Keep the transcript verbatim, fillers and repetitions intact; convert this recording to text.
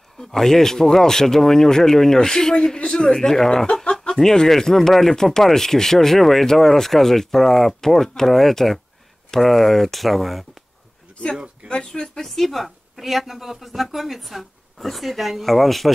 А я испугался, думаю, неужели у него... Ничего не прижилось, да? А, нет, говорит, мы брали по парочке, все живо, и давай рассказывать про порт, про это, про это самое. Все, большое спасибо. Приятно было познакомиться. До свидания. А вам спасибо.